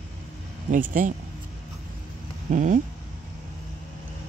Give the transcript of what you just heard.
What do you think? Hmm?